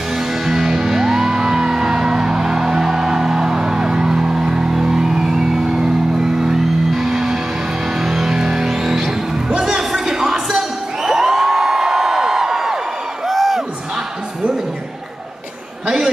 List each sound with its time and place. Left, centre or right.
0.3 s music: centre
4.7 s vehicle: centre
6.4 s music: centre
9.5 s crowd: centre
13.3 s music: centre